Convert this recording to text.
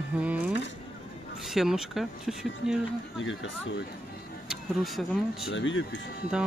Угу. Сенушка чуть-чуть ниже. Игорь Косой. Руся, замолчи. Ты на видео пишешь? Да.